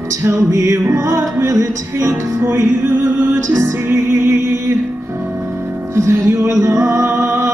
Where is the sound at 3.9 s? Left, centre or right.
Right.